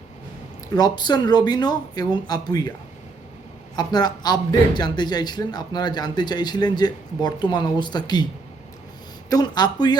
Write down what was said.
Robson Robinho এবং আপুইয়া, আপনারা update জানতে চাইছিলেন, আপনারা জানতে চাইছিলেন যে বর্তমান অবস্থা কী। দেখুন, আপুইয়া।